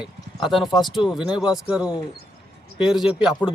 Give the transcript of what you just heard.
అతను ఫస్ట్ వినయ్ భాస్కర్ పేరు చెప్పి అప్పుడు.